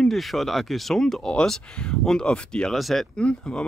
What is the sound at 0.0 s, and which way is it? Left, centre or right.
Speech, centre.